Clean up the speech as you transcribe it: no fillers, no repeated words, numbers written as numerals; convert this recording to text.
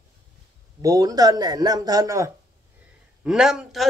4 thân này, 5 thân rồi. 5 thân.